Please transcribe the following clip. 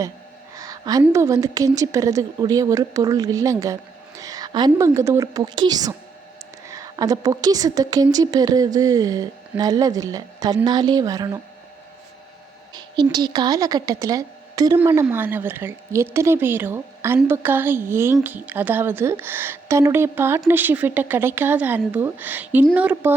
அன்பு வந்து கெஞ்சி பெறது உடைய ஒரு பொருள் இல்லைங்க. அன்புங்கிறது ஒரு பொக்கிஷம். அந்த பொக்கிஷத்தை கெஞ்சி பெறுறது நல்லதில்லை, தன்னாலே வரணும். இன்றைய காலகட்டத்தில் திருமணமானவர்கள் எத்தனை பேரோ அன்புக்காக ஏங்கி, அதாவது தன்னுடைய பார்ட்னர்ஷிப்பிட்ட கிடைக்காத அன்பு இன்னொரு.